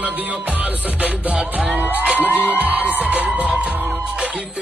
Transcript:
ندیوں پار سجن دا ٹھانا، ندیوں پار سجن دا ٹھانا۔